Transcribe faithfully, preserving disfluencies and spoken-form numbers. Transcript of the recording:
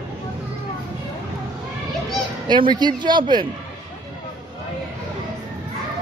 Emery, keep jumping.